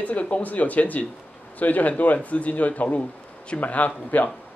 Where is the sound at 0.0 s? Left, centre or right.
Left.